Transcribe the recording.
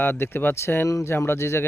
দেখতে পাচ্ছেন যে আমরা যে জায়গায়।